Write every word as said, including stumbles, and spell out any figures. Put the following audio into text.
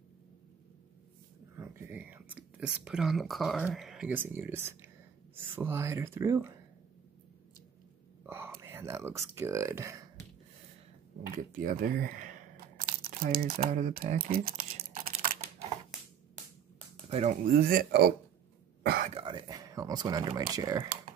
Okay, let's get this put on the car. I guess you just slide her through. Oh man, that looks good. We'll get the other tires out of the package. If I don't lose it. Oh, I got it. Almost went under my chair.